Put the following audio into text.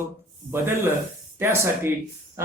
बदललं. त्यासाठी.